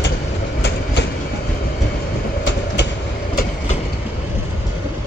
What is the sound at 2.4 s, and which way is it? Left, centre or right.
Train, left.